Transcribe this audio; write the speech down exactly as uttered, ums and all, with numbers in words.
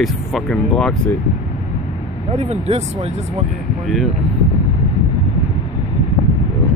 Fucking blocks it. Not even this one, just one. one Yeah.